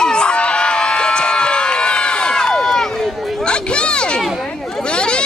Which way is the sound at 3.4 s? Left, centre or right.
Centre.